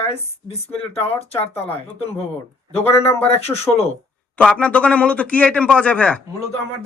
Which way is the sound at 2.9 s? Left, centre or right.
Centre.